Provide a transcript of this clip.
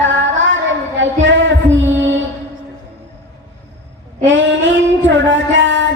আবার আমি যাইতেছি। এই নিন ছোট।